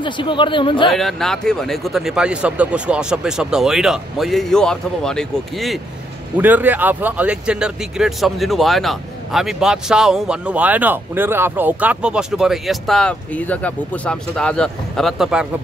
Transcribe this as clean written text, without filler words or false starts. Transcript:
सिको गर्दै हुनुहुन्छ। होइन, नाथे भनेको त नेपाली शब्दकोशको असभ्य शब्द होइन। मैले यो अर्थमा भनेको कि उनीहरूले आफूलाई Alexander the great सम्झिनु भएन, हामी बादशाह हौँ भन्नु भएन, उनीहरूले आफ्नो औकातमा बस्नु पर्यो। यस्ता हिजोका भूपू सांसद आज रत्न पार्कमा।